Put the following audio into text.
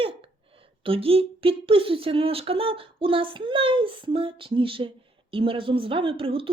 Тоді підписуйся на наш канал, у нас найсмачніше. І ми разом з вами приготуємо.